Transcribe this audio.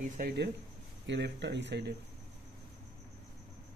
এই সাইডে, এলএফটা এই সাইডে।